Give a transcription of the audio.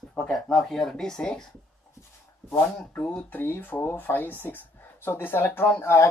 Okay, now here d6, 1, 2, 3, 4, 5, 6. So this electron, I